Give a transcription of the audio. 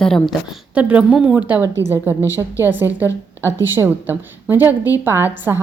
धरमतं. तर ब्रह्ममुहूर्तावरती जर करणे शक्य असेल तर अतिशय उत्तम. म्हणजे अगदी 5-6.